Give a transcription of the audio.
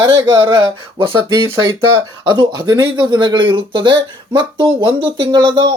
ಕಾರ್ಯಾಗಾರ ವಸತಿ ಸಹಿತ ಅದು 15 ದಿನಗಳು ಇರುತ್ತದೆ ಮತ್ತು ಒಂದು ತಿಂಗಳದ.